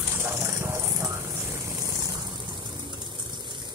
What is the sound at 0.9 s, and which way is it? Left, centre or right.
Vehicle, right.